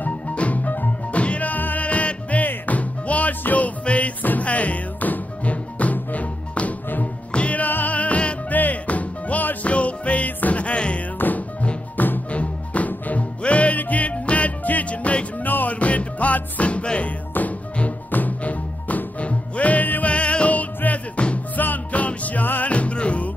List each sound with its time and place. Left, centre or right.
0.0 s music: left
11.1 s music: left